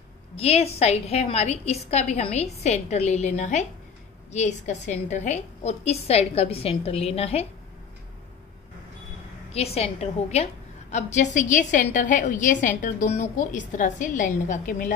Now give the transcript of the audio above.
ये साइड है हमारी, इसका भी हमें सेंटर ले लेना है। ये इसका सेंटर है और इस साइड का भी सेंटर लेना है। ये सेंटर हो गया। अब जैसे ये सेंटर है और ये सेंटर, दोनों को इस तरह से लाइन लगा के मिला।